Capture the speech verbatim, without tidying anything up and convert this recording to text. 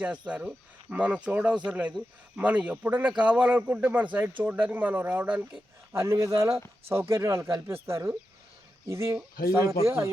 చేస్తారు. మనం చూడవసరం లేదు. మనం ఎప్పుడైనా కావాలనుకుంటే మన సైట్ చూడడానికి, మనం రావడానికి అన్ని విధాల సౌకర్యాలు కల్పిస్తారు. ఇది సంగతి.